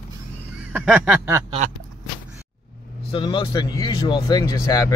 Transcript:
So the most unusual thing just happened.